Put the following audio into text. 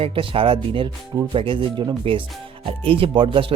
একটা সারা দিনের ট্যুর প্যাকেজের জন্য বেস্ট। আর এই যে বটগাছটা।